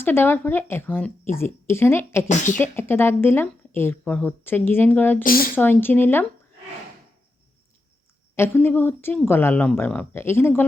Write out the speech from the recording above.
দেওয়ার পরে এখন এই যে এখানে 1 ইঞ্চিতে একটা দাগ দিলাম। এরপর হচ্ছে ডিজাইন করার জন্য 6 ইঞ্চি নিলাম। এখন নেব হচ্ছে গলার লম্বার মাপটা। এখানে গলা